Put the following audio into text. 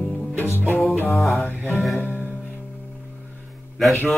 Is all I have. La.